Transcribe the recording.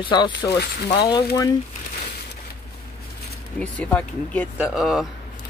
There's also a smaller one. Let me see if I can get the